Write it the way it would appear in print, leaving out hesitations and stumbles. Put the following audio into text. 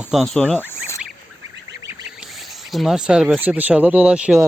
Ondan sonra bunlar serbestçe dışarıda dolaşıyorlar.